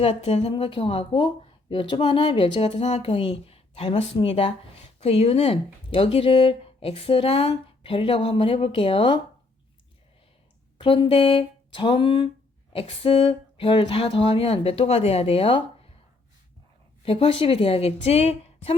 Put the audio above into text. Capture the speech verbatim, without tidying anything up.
같은 삼각형하고 요 조그마한 멸치 같은 삼각형이 닮았습니다. 그 이유는 여기를 X랑 별이라고 한번 해볼게요. 그런데 점, X, 별 다 더하면 몇 도가 돼야 돼요? 백팔십이 돼야겠지?